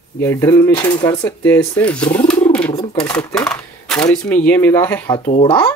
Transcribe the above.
ये drill machine कर सकते हैं, इससे कर सकते हैं। और इसमें ये मिला है हथौड़ा।